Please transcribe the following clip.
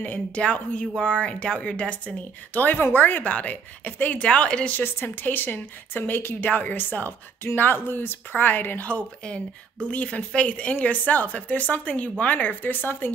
And doubt who you are and doubt your destiny. Don't even worry about it. If they doubt, it is just temptation to make you doubt yourself. Do not lose pride and hope and belief and faith in yourself. If there's something you want or if there's something